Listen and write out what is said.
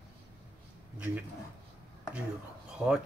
Giro, giro,